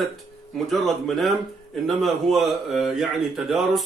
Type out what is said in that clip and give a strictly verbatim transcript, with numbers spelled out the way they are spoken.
مجرد منام، إنما هو يعني تدارس.